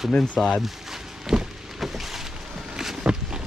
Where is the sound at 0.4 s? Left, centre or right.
Centre.